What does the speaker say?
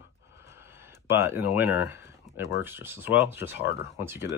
But in the winter, it works just as well. It's just harder once you get it.